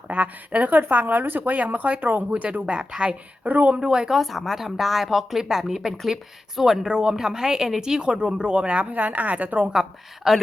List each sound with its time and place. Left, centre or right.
0.1 s speech: right
1.5 s a woman's voice: right
3.4 s a woman's voice: right
3.8 s speech: centre
4.1 s a woman's voice: centre; by 9.7 s right
10.3 s speech: centre